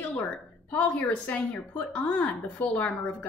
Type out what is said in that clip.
Alert. Paul here is saying here, put on the full armor of